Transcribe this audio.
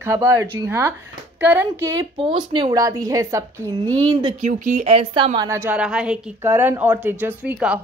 खबर। जी हां, करण के पोस्ट ने उड़ा दी है सबकी नींद, क्योंकि ऐसा माना जा रहा है कि करण और तेजस्वी का।